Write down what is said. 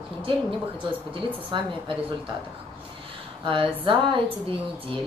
Недель мне бы хотелось поделиться с вами о результатах. За эти 2 недели